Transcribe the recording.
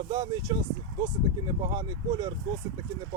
На даний час досить таки непоганий колір, досить таки непоганий.